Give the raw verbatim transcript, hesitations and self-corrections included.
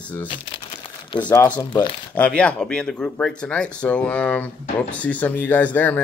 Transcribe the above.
This is this is awesome. But um, yeah, I'll be in the group break tonight. So um, hope to see some of you guys there, man.